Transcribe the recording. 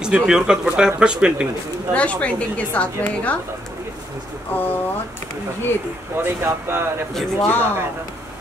इसमें प्योर का दुपट्टा है, brush painting. Brush painting के साथ रहेगा। और ये देखिए, और एक आपका रेफरेंस।